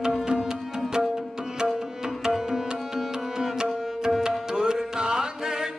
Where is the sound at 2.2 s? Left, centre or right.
Centre.